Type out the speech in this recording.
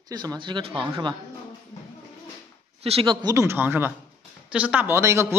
这是什么？这是个床是吧？这是一个古董床是吧？这是大宝的一个古。